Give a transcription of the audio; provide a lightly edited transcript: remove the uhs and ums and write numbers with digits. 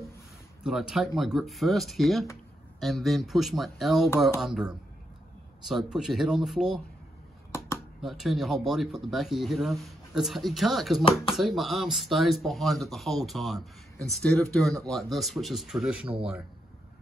That I take my grip first here and then push my elbow under him. So put your head on the floor. No, turn your whole body, put the back of your head around. You can't, because my arm stays behind it the whole time, instead of doing it like this, which is traditional way.